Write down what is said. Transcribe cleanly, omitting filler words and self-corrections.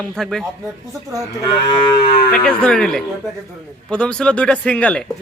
থাকবে? আপনার 75,000 টাকা। প্যাকেজ ধরে নিলে? প্যাকেজ ধরে নিলে। প্রথম ছিল দুইটা সিঙ্গেলে।